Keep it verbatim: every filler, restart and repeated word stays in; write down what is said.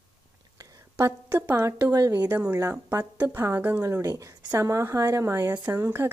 പത്ത് പാട്ടുകൾ വീതമുള്ള പത്ത് ഭാഗങ്ങളുടെ സമാഹാരമായ സംഘ.